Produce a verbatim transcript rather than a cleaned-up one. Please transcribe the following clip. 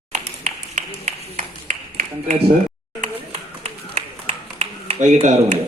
Congrats sir. വൈകിട്ട് ആറ് മണി.